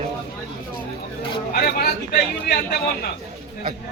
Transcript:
আরে বাড়া, দুটা ইউনিট আনতে বল না।